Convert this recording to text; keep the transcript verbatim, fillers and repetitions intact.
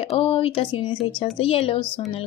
O habitaciones hechas de hielo son